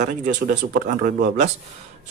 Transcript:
Juga sudah support Android 12.